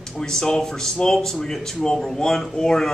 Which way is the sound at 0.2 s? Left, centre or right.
Centre.